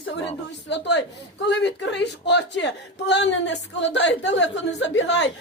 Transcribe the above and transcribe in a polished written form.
Дух Святой, коли відкриєш очі, плани не складай, далеко не забігай.